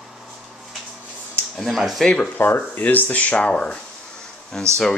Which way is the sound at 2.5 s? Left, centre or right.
Left.